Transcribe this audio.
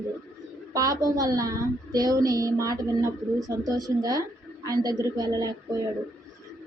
పాపం వలన దేవుని మాట విన్నప్పుడు సంతోషంగా ఆయన దగ్గరికి వెళ్ళలేకపోయాడు.